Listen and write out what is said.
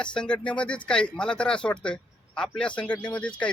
संघटनेमध्येच काही, मला तर असं वाटतं आपल्या संघटनेमध्येच काही.